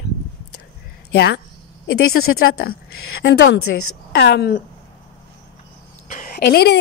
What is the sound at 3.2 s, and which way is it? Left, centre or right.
A woman's voice, left.